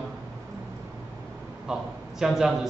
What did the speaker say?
好，像这样子。